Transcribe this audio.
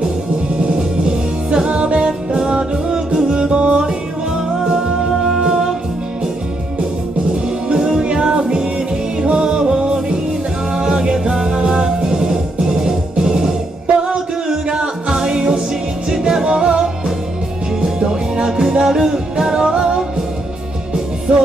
冷めたぬくもりをむやみに放り投げた。僕が愛を信じてもきっといなくなるだろう。